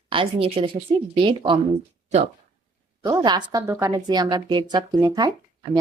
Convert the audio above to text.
আজ নিয়ে চলে এসেছি ব্রেড চপ। তো রাস্তার দোকানে যে আমরা ব্রেড চপ কিনে খাই, আমি।